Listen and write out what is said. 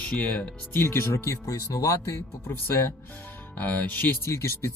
Ще стільки ж років проіснувати, попри все, ще стільки ж.